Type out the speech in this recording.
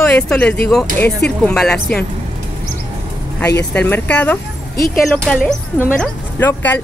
Esto les digo es circunvalación. Ahí está el mercado. ¿Y qué local es? ¿Número? Local.